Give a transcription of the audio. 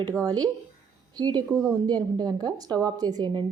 పెట్టుకోవాలి. హీట్ ఎక్కువగా ఉంది అనుకుంటే కనుక స్టవ్ ఆఫ్ చేసేయండి.